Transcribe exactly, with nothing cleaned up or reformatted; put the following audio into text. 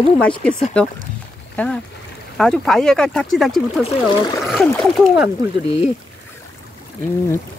너무 맛있겠어요. 아, 아주 바위에가 닥지닥지 붙었어요. 큰 통통한 굴들이. 음.